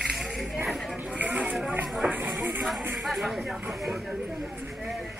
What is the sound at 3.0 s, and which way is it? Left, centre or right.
Speech, centre.